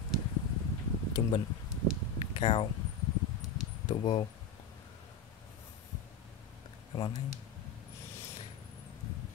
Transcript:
Trung bình, cao, turbo. Các bạn thấy.